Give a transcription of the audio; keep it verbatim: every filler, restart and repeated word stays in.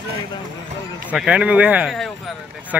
Second में हुए है।